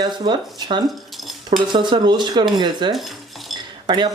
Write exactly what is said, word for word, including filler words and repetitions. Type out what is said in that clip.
गॅसवर छान थोडंसं असं रोस्ट करून घ्यायचं आहे आणि आपण.